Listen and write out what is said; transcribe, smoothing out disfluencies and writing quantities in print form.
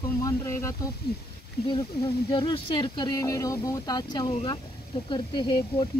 मन रहेगा तो बिल्कुल ज़रूर शेयर करिए वीडियो, बहुत अच्छा होगा। तो करते हैं गोट।